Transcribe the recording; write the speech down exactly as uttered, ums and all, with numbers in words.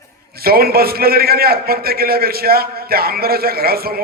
जाऊन बसलं जरी का नाही, आत्महत्या केल्यापेक्षा त्या आमदाराच्या घरासमोर.